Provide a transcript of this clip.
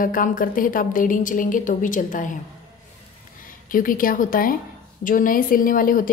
काम करते हैं तो आप 1.5 इंच लेंगे तो भी चलता है, क्योंकि क्या होता है जो नए सिलने वाले होते